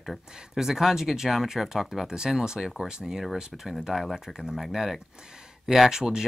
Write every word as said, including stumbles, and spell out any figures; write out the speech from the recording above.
There's the conjugate geometry. I've talked about this endlessly, of course, in the universe between the dielectric and the magnetic. The actual